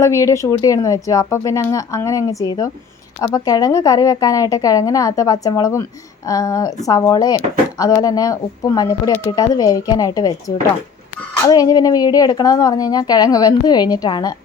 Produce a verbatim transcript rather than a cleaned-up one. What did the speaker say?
Video shoot ചെയ്യണമെന്ന് വെച്ചു. അപ്പോൾ പിന്നെ അങ്ങ് അങ്ങനെ അങ്ങ് ചെയ്തു. അപ്പോൾ കിഴങ്ങ് കറി വെക്കാനായിട്ട് കിഴങ്ങിനകത്ത് പച്ചമുളകും സവോളയും അതുപോലെ തന്നെ ഉപ്പും മഞ്ഞൾപ്പൊടിയൊക്കെ ഇട്ട് അത് വേവിക്കാനായിട്ട് വെച്ചു കേട്ടോ. അത് കഴിഞ്ഞ് പിന്നെ വീഡിയോ എടുക്കണമെന്ന് പറഞ്ഞു കഴിഞ്ഞാൽ കിഴങ്ങ് വെന്ത് കഴിഞ്ഞിട്ടാണ്.